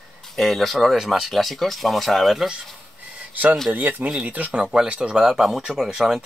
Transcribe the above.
Los olores más clásicos, vamos a verlos. Son de 10 mililitros, con lo cual esto os va a dar para mucho porque solamente